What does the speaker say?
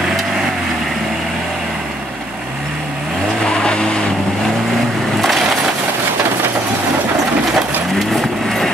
(no speech)